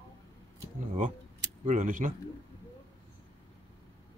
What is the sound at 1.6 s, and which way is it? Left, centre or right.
Speech, right.